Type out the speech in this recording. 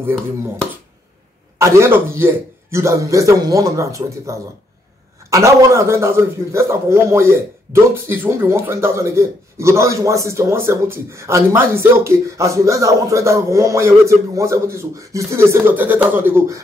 Every month. At the end of the year, you'd have invested 120,000. And that 120,000, if you invest am for one more year, it won't be 120,000 again. You go down reach 160 or 170. And imagine say, okay, as you invest that 120,000 for one more year, wait till be 170, so you still dey save your 30,000, they go.